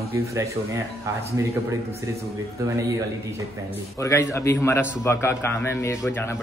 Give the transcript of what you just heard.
भी फ्रेश हो गए हैं। आज मेरे कपड़े दूसरे सूख गए तो मैंने ये वाली टी शर्ट पहन ली। और गाइज अभी हमारा सुबह का काम है, मेरे को जाना।